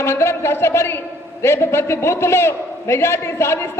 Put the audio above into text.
అందరం కష్టపడి రేపు ప్రతి బూత్లో మెజార్టీ సాధిస్తాం.